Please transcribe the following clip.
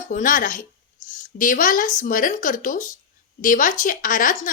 होणार आहे. देवाला स्मरण करतोस, देवाची आराधना.